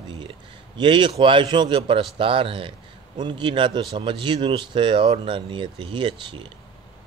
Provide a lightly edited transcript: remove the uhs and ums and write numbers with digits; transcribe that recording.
दी है। यही ख्वाहिशों के परस्तार हैं, उनकी ना तो समझ ही दुरुस्त है और ना नीयत ही अच्छी है।